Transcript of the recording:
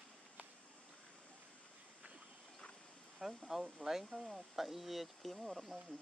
ហើយឲ្យកន្លែងទៅបែកយាពីមករត់មកវិញ។